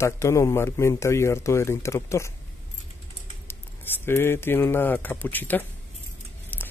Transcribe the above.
Contacto normalmente abierto del interruptor. Este tiene una capuchita.